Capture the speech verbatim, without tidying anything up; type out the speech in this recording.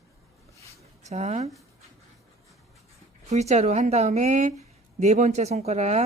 자, V자로 한 다음에 네 번째 손가락.